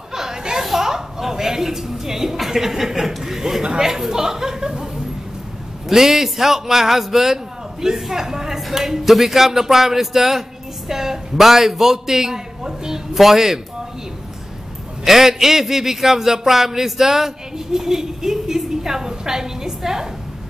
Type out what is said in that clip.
Therefore, oh, very ginger you. Therefore, Please help my husband please help my husband to become the Prime Minister Minister by voting by voting for him. For him. And if he becomes the Prime Minister, And if he's become a Prime Minister,